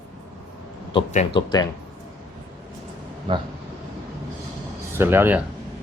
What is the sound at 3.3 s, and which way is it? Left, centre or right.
Speech, centre.